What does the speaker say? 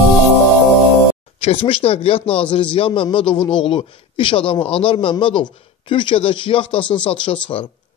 Keçmiş Nəqliyyat naziri Ziya Məmmədovun oğlu iş adamı Anar Məmmədov Türkiyədəki yaxtasını satışa çıxarıb.